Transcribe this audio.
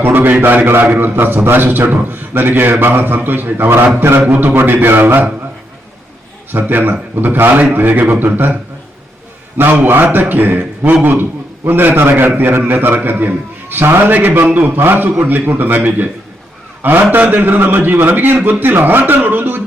ಕೊಡುಗೈ ದಾನಿಗಳಾಗಿರುವಂತಹ ಸದಾಶಿವ ಶೆಟ್ಟರು, ನನಗೆ ಬಹಳ ಸಂತೋಷ ಆಯ್ತು. ಅವರ ಹತ್ತಿರ ಕೂತುಕೊಂಡಿದ್ದೀರಲ್ಲ ಸತ್ಯನ. ಒಂದು ಕಾಲ ಇತ್ತು, ಹೇಗೆ ಗೊತ್ತುಂಟ? ನಾವು ಆಟಕ್ಕೆ ಹೋಗುವುದು ಒಂದನೇ ತರಗತಿ, ಎರಡನೇ ತರಗತಿಯಲ್ಲಿ. ಶಾಲೆಗೆ ಬಂದು ಪಾಸು ಕೊಡ್ಲಿಕ್ಕೆ ಉಂಟು ನಮಗೆ. ಆಟ ಅಂತ ಹೇಳಿದ್ರೆ ನಮ್ಮ ಜೀವ, ನಮಗೇನು ಗೊತ್ತಿಲ್ಲ. ಆಟ ನೋಡುವುದು.